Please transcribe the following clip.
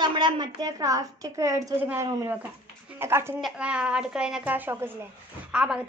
നമ്മുടെ മറ്റേ ക്രാഫ്റ്റ് ഒക്കെ എടുത്ത് വെച്ചിരിക്കുന്ന റൂമിൽ വെക്കാം. കട്ടിന്റെ അടുക്കളയിലൊക്കെ ഷോക്കേസില്ലേ, ആ ഭാഗത്ത്.